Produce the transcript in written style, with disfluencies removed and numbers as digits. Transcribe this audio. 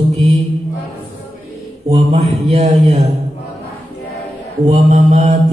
Wa mahyaya wa mamati.